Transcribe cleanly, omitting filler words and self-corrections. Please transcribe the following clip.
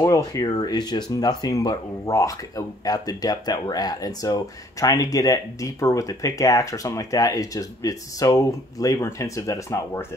Soil here is just nothing but rock at the depth that we're at. And so trying to get at deeper with a pickaxe or something like that is just, it's so labor intensive that it's not worth it.